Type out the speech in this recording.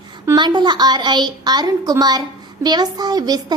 మండల ఆర్ఐ అరుణ్ కుమార్, వ్యవసాయ విస్తరణ.